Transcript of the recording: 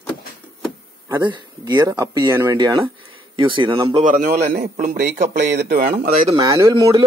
അത് gear up ചെയ്യാൻ വേണ്ടിയാണ് യൂസ് ചെയ്യുന്നത്. നമ്മൾ പറഞ്ഞ പോലെ തന്നെ എപ്പോഴും ബ്രേക്ക് അപ്ലൈ ചെയ്തിട്ട് വേണം. അതായത് മാനുവൽ മോഡിൽ.